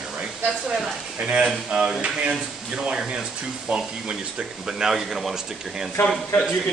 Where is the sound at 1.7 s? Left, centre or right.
Centre.